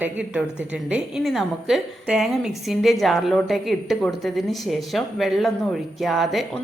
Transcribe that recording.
ഇട്ട് കൊടുത്തിട്ടുണ്ട്. ഇനി നമുക്ക് തേങ്ങ മിക്സിന്റെ ജാറിലോട്ടേക്ക് ഇട്ട് കൊടുത്തതിന് ശേഷം വെള്ളമൊന്നും ഒഴിക്കാതെ ഒന്ന്